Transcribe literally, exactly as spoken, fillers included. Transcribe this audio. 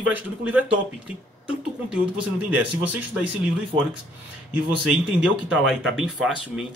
Vai estudando que o livro é top. Tem tanto conteúdo que você não tem ideia. Se você estudar esse livro de Forex e você entender o que está lá e está bem facilmente.